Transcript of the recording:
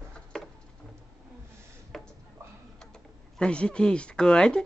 Does it taste good?